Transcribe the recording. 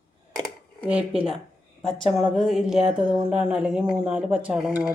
വേപ്പില. പച്ചമുളക് ഇല്ലാത്തത് കൊണ്ടാണ്, അല്ലെങ്കിൽ 3-4 പച്ചമുളക്.